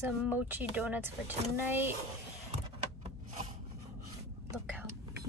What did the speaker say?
Some mochi donuts for tonight. Look how